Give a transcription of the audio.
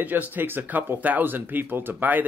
It just takes a couple thousand people to buy the